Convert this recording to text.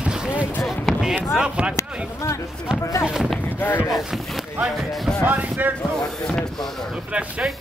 Hands up, what I tell you. Come on, uppercut. Body's there too. Look for that shake.